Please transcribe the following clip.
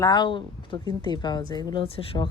লাউ তো কিনতেই পাওয়া যায়, এগুলো হচ্ছে শখ।